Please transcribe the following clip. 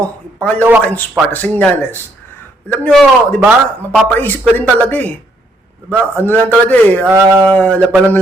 Yung pangalawa ka-inspired, senyales. Alam nyo, di ba? Mapapaisip ka din talaga eh. Di ba? Ano lang talaga eh, labanan.